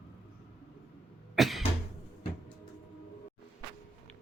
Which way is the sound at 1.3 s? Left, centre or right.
Centre.